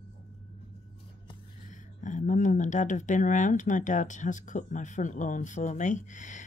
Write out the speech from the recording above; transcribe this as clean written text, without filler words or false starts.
My mum and dad have been round. My dad has cut my front lawn for me.